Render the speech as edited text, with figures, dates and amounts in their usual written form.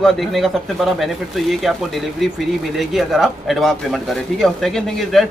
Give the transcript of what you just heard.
देखने का सबसे बड़ा बेनिफिट तो ये कि आपको डिलीवरी फ्री मिलेगी अगर आप एडवांस पेमेंट करें, ठीक है। और second thing is that.